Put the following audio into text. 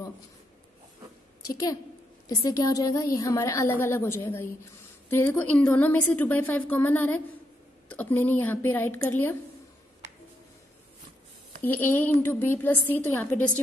ठीक है। इससे क्या हो जाएगा, ये हमारा अलग अलग हो जाएगा ये। तो ये देखो इन दोनों में से 2/5 कॉमन आ रहा है, तो अपने ने यहाँ पे राइट कर लिया ये a into b plus c, तो यहाँ पे।